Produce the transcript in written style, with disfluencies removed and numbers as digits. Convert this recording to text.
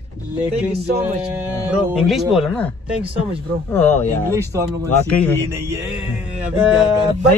लेकिन so much bro. English बोलो ना। Thank you so much bro. ओ यार, इंग्लिश तो हम लोगों ने सीखी नहीं है अभी क्या।